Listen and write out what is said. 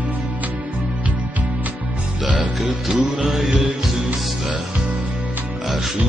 Dacă tu n-ai exista, aș fi.